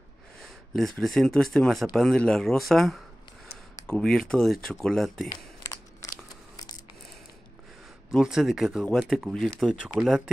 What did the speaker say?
Les presento este mazapán de la rosa cubierto de chocolate. Dulce de cacahuate cubierto de chocolate.